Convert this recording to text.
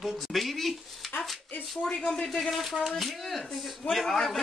Baby. Is 40 gonna be big enough for our living room? Yes. Yeah, What do we have?